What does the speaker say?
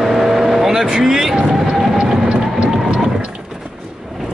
On appuie.